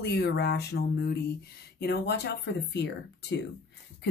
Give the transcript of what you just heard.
Irrational, moody. You know, watch out for the fear too.